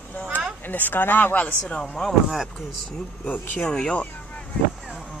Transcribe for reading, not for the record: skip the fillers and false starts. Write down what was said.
No. In the scunner? I'd rather sit on mama lap because you will kill your.